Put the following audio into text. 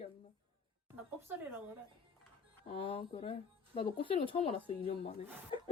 나 곱슬이라 그래. 아, 그래? 나 너 곱슬인 거 처음 알았어, 2년 만에.